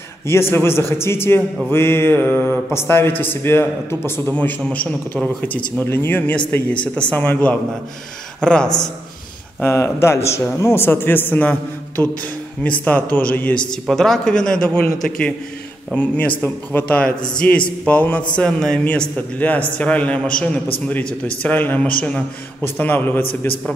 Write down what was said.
Если вы захотите, вы поставите себе ту посудомоечную машину, которую вы хотите. Но для нее место есть, это самое главное. Раз. Дальше. Ну, соответственно, тут места тоже есть и под раковиной довольно-таки места хватает. Здесь полноценное место для стиральной машины. Посмотрите, то есть стиральная машина устанавливается без проблем.